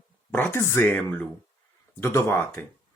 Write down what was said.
Брати землю, додавати.